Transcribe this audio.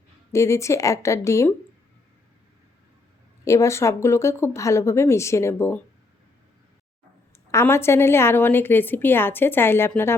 দিয়ে দিচ্ছি একটা ডিম। এবার সবগুলোকে খুব ভালোভাবে মিশিয়ে নেব। আমার চ্যানেলে আরও অনেক রেসিপি আছে, চাইলে আপনারা।